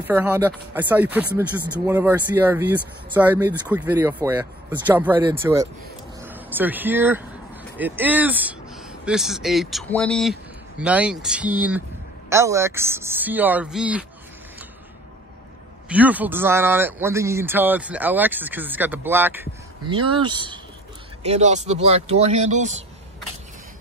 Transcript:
Fair Honda. I saw you put some interest into one of our CRVs, so I made this quick video for you. Let's jump right into it. So here it is. This is a 2019 LX CRV. Beautiful design on it. One thing you can tell it's an LX is because it's got the black mirrors and also the black door handles.